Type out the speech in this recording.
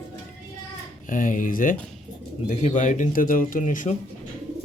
এই যে দেখি বায়োডিনটা দাও তো নিশো।